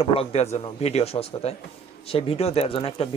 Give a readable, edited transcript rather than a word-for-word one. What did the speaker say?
Blog দেওয়ার জন্য video, সহজ কথায় সেই ভিডিও দেওয়ার জন্য একটা।